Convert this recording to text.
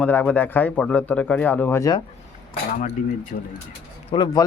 তোমাদের একবার দেখাই, পটলের তরকারি, আলু ভাজা আর আমার ডিমের ঝোল। এই যে বলে।